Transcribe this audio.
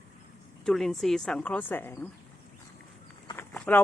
จุลินทรีย์สังเคราะห์แสง เรา